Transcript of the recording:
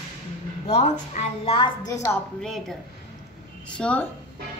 Box and last this operator. So.